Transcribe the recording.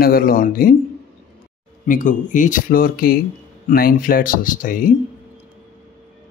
నగర్లో ఉంది. మీకు ఈచ్ ఫ్లోర్కి 9 ఫ్లాట్స్ వస్తాయి.